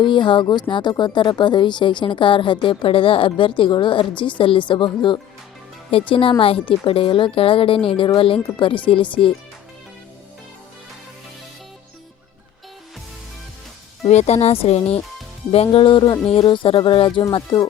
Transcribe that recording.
ಹಾಗೂ ಸ್ನಾತಕೋತ್ತರ ಪದವಿ ಶೈಕ್ಷಣಿಕ ಅರ್ಹತೆ ಪಡೆದ ಅಭ್ಯರ್ಥಿಗಳು ಅರ್ಜಿ ಸಲ್ಲಿಸಬಹುದು. ಹೆಚ್ಚಿನ ಮಾಹಿತಿ ಪಡೆಯಲು ಕೆಳಗಡೆ ನೀಡಿರುವ ಲಿಂಕ್ ಪರಿಶೀಲಿಸಿ. ವೇತನ ಶ್ರೇಣಿ: ಬೆಂಗಳೂರು ನೀರು ಸರಬರಾಜು ಮತ್ತು.